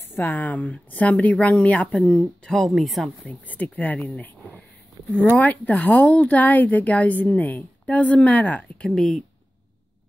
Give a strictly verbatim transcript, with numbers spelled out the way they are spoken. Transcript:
Um, somebody rung me up and told me something, stick that in there. Write the whole day that goes in there. Doesn't matter. It can be